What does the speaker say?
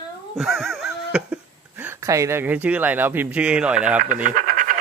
ใครนะใครชื่ออะไรนะพิมพ์ชื่อให้หน่อยนะครับตัวนี้